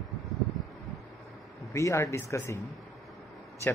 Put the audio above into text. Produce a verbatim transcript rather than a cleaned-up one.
We are discussing.